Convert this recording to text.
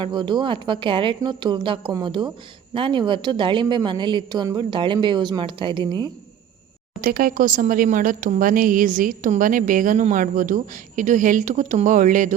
ಮಾಡ್ಬೋದು ಅಥವಾ ಕ್ಯಾರೆಟ್ನು ತುರಿದು ಹಾಕ್ಕೊಬೋದು. ನಾನಿವತ್ತು ದಾಳಿಂಬೆ ಮನೇಲಿತ್ತು ಅಂದ್ಬಿಟ್ಟು ದಾಳಿಂಬೆ ಯೂಸ್ ಮಾಡ್ತಾಯಿದ್ದೀನಿ. ಸೌತೆಕಾಯಿ ಕೋಸಂಬರಿ ಮಾಡೋದು ತುಂಬಾ ಈಸಿ, ತುಂಬಾ ಬೇಗನೂ ಮಾಡ್ಬೋದು. ಇದು ಹೆಲ್ತ್ಗೂ ತುಂಬ ಒಳ್ಳೆಯದು.